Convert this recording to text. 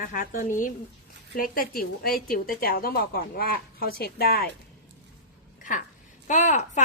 นะคะ ตัวนี้ เล็กแต่จิ๋วเอ้ยจิ๋วแต่แจ๋วต้องบอกก่อนว่าเขาเช็คได้ ค่ะ ก็ฝาก